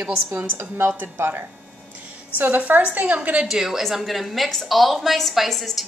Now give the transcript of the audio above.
Tablespoons of melted butter. So the first thing I'm going to do is I'm going to mix all of my spices together.